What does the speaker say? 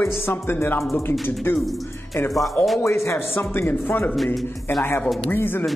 Something that I'm looking to do. And if I always have something in front of me and I have a reason to